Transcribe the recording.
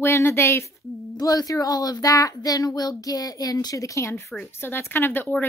When they blow through all of that, then we'll get into the canned fruit. So that's kind of the order.